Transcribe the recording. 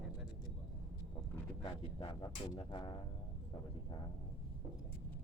ขอบคุณทุกการติดตามรับชมนะครับ สวัสดีครับ